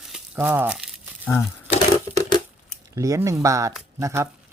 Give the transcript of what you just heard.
ก็ เหรียญ1 บาทนะครับ